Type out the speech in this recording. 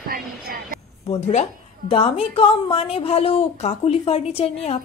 বন্ধুরা, দামে কম মানে ভালো কাকুলি ফার্নিচার নিয়ে।